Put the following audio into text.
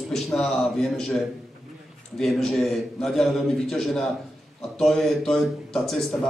Úspešná a vieme, že je naďalej veľmi vyťažená a to je tá cesta.